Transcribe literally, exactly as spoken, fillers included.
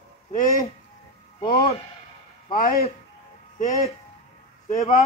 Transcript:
Three, four, five, six, seven.